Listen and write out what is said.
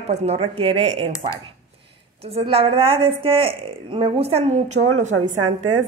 Pues no requiere enjuague. Entonces la verdad es que me gustan mucho los suavizantes.